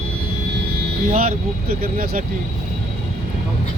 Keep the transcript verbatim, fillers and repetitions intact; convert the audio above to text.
बिहार मुक्त करण्यासाठी.